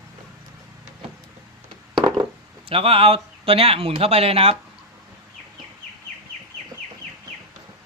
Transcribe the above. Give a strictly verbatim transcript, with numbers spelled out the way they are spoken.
แล้วก็เอาตัวเนี้ยหมุนเข้าไปเลยนะครับ